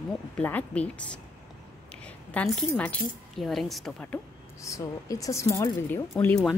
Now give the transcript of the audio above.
Black beads, దానికి matching year రింగ్స్తో పాటు. So it's a small video, only one.